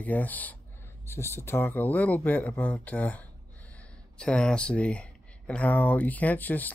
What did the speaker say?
I guess, just to talk a little bit about tenacity and how you can't just